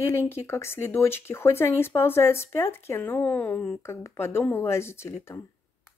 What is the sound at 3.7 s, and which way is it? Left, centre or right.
Speech, left.